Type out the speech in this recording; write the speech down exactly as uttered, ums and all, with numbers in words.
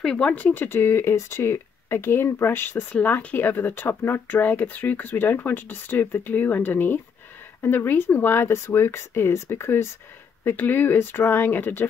What we're wanting to do is to again brush this lightly over the top, not drag it through, because we don't want to disturb the glue underneath. And the reason why this works is because the glue is drying at a different